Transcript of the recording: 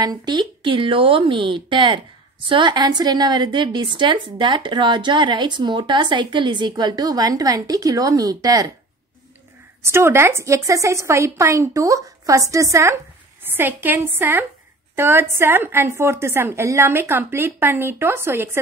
20 kilometer. So answer என்ன வருது? Distance that Raja rides motorcycle is equal to 120 kilometer. Students, exercise 5.2, first sum, second sum, third sum and fourth sum எல்லாமே complete பண்ணிட்டோம். So.